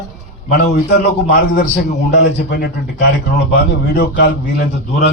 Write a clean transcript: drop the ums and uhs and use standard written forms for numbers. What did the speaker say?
మనం ఇతరులకు మార్గదర్శకంగా ఉండాలని చెప్పినటువంటి కార్యక్రమంలో భాగంగా వీడియో కాల్ వీలైనంత దూరం.